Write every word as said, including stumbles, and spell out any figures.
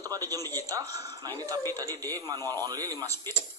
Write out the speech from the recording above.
Tetap ada jam digital. Nah ini tapi tadi di manual only lima speed.